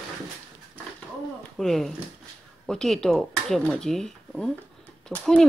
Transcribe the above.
그래. 어떻게 또, 저 뭐지? 응? 저 훈이.